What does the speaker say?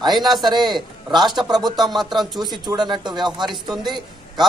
అయినా సరే రాష్ట్ర ప్రభుత్వం మాత్రం చూసి చూడనట్టు వ్యవహరిస్తుంది.